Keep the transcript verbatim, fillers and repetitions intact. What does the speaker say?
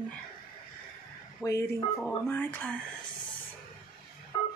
Waiting for my class.